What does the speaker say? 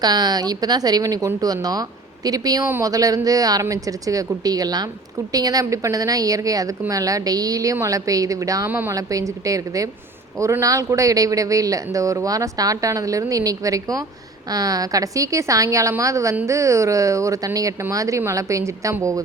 இப்போ தான் சரி பண்ணி கொண்டு வந்தோம். திருப்பியும் முதல்ல இருந்து ஆரம்பிச்சிருச்சு குட்டிகள்லாம். குட்டிங்க தான் இப்படி பண்ணுதுன்னா இயற்கை அதுக்கு மேலே டெய்லியும் மழை பெய்யுது, விடாமல் மழை பெஞ்சிக்கிட்டே இருக்குது. ஒரு நாள் கூட இடைவிடவே இல்லை. இந்த ஒரு வாரம் ஸ்டார்ட் ஆனதுலேருந்து இன்றைக்கி வரைக்கும் கடைசிக்கு சாயங்காலமாவது வந்து ஒரு தண்ணி கட்டின மாதிரி மழை பெஞ்சிட்டு தான் போகுது.